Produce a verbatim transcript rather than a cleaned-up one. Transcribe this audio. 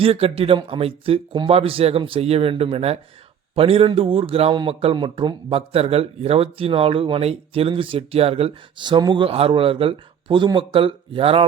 புதிய கட்டிடம் அமைத்து கும்பாபிஷேகம் செய்ய வேண்டும் என பனிரெண்டு ஊர் கிராம மக்கள் மற்றும் பக்தர்கள், இருபத்தி நாலு வனை தெலுங்கு செட்டியார்கள், சமூக ஆர்வலர்கள், பொதுமக்கள் ஏராள.